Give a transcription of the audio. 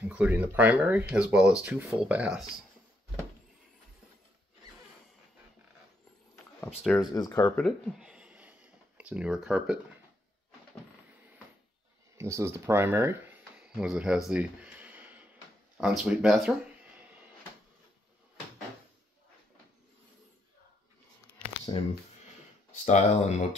Including the primary, as well as two full baths. Upstairs is carpeted. It's a newer carpet. This is the primary, as it has the ensuite bathroom. Same style and motif.